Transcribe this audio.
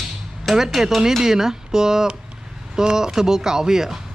แต่ wastegate ตัวนี้ดีนะ ตัวเทอร์โบเก่าพี่อะ